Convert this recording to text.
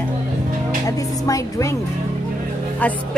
And this is my drink. A